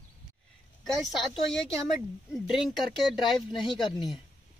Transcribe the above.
Guys सातवां ये कि हमें ड्रिंक करके ड्राइव नहीं करनी है।